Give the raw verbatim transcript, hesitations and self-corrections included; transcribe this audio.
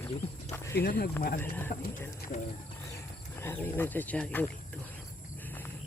Tingnan nagmahal. Maraming nagja-jogging dito.